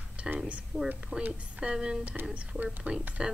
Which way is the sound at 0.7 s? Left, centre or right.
Right.